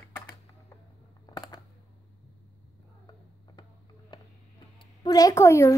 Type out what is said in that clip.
Buraya koyuyoruz.